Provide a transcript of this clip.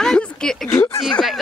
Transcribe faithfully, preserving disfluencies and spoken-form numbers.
I just get, give it to you back?